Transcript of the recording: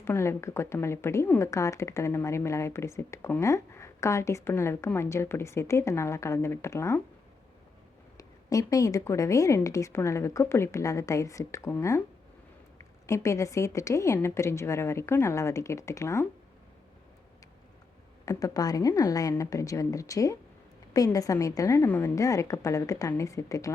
Spoon அளவுக்கு கொத்தமல்லி பொடி, உங்கள் காரத்துக்கு தகுந்த மாதிரி மிளகாய் பொடி சேர்த்துக்கோங்க. 1/4 டீஸ்பூன் அளவுக்கு மஞ்சள் பொடி சேர்த்து இதை நல்லா கலந்து விட்டுடலாம். இப்போ இது கூடவே 2 டீஸ்பூன் அளவுக்கு புளிப்பில்லாத தயிர் சேர்த்துக்கோங்க. இப்போ இதை சேர்த்துட்டு எண்ணெய் பிரிஞ்சு வர வரைக்கும் நல்லா வதக்கி எடுத்துக்கலாம். இப்போ பாருங்கள், நல்லா எண்ணெய் பிரிஞ்சு வந்துருச்சு. இப்போ இந்த சமயத்தில் நம்ம வந்து 1/2 கப் அளவுக்கு தண்ணி சேர்த்துக்கலாம்.